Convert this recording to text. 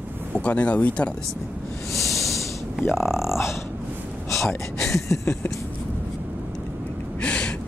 お金が浮いたらですね。いやー、はい。